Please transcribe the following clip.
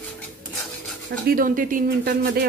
अगदी 2 ते 3 मिनिटांमध्ये.